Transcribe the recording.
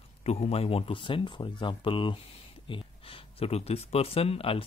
To whom I want to send. For example, so to this person I'll